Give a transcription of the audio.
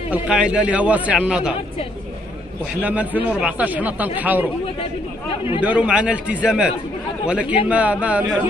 القاعدة لها واسع النظر، وحنا من 2014 حنا تنتحاوروا وداروا معنا التزامات، ولكن ما.